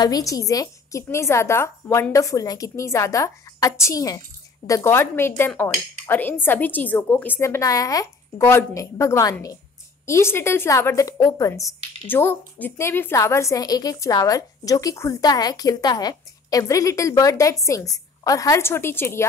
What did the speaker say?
सभी चीज़ें कितनी ज़्यादा वंडरफुल हैं, कितनी ज़्यादा अच्छी हैं। The God made them all, और इन सभी चीज़ों को किसने बनाया है? गॉड ने, भगवान ने। Each little flower that opens, जो जितने भी फ्लावर्स हैं, एक एक फ्लावर जो कि खुलता है, खिलता है। Every little bird that sings, और हर छोटी चिड़िया।